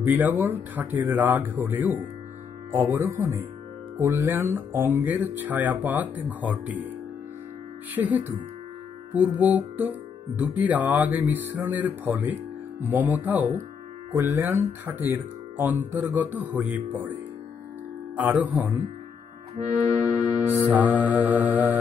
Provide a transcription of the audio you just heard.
বিলাবল ঠাটের রাগ হলেও অবরোহণে কল্যাণ অঙ্গের ছায়াপাত ঘটে। সেহেতু পূর্বোক্ত দুটি রাগ মিশ্রণের ফলে মমতাও কল্যাণ ঠাটের অন্তর্গত হয়ে পড়ে। আরোহণ সা।